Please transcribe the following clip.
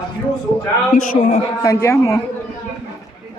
Ну що, andiamo?